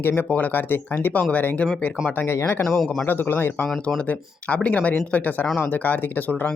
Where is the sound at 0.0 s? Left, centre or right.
Left.